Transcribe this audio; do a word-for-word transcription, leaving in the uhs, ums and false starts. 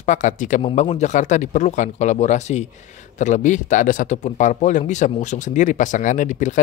Sepakat jika membangun Jakarta diperlukan kolaborasi. Terlebih, tak ada satupun parpol yang bisa mengusung sendiri pasangannya di Pilkada.